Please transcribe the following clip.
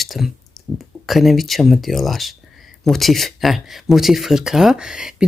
Kaneviça mı diyorlar? Motif. Motif hırka. Bir